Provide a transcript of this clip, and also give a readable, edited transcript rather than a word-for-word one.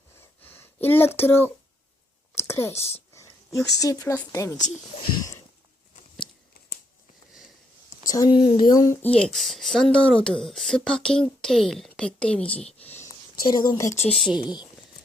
일렉트로 크래쉬 60 플러스 데미지. 전룡 EX 썬더로드 스파킹 테일 100 데미지. 체력은 172.